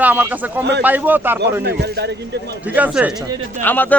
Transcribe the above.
আমার কাছে কমে পাইবো, তারপরে নিব, ঠিক আছে? আমাদের।